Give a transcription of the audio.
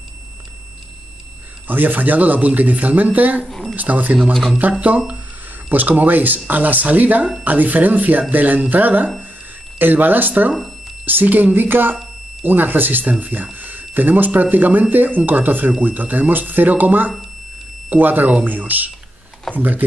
Había fallado la punta inicialmente, estaba haciendo mal contacto. Pues como veis, a la salida, a diferencia de la entrada, el balastro sí que indica una resistencia. Tenemos prácticamente un cortocircuito, tenemos 0,4 ohmios. Invertir.